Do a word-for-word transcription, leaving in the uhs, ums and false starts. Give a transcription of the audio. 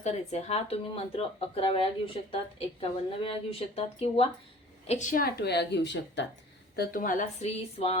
करायचे. हा तुम्ही मंत्र अकरा वेळा घेऊ शकतात, एकावन्न वेळा घेऊ शकतात किंवा एकशे आठ वेळा घेऊ शकतात. तर तुम्हाला श्री स्वा.